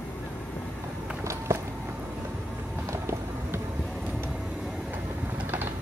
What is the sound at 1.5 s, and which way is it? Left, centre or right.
Walk, right.